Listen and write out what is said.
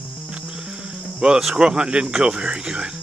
Well, the squirrel hunt didn't go very good.